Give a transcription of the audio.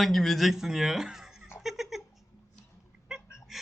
Sanki bileceksin ya.